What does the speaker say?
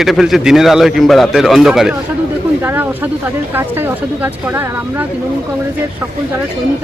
কেটে ফেলছে দিনের আলোয় কিংবা রাতের অন্ধকারে। অসাধু, দেখুন, যারা অসাধু তাদের কাজটাই অসাধু কাজ করা। আর আমরা তৃণমূল কংগ্রেসের সকল যারা সৈনিক।